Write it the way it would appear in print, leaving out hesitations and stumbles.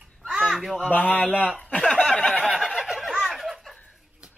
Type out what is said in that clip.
Hindi ko Bahala.